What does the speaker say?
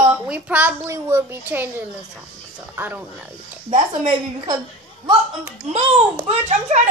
We probably will be changing the song, so I don't know yet. That's a maybe because look, move, bitch! I'm trying to.